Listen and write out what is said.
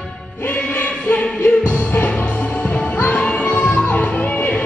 He lives in you.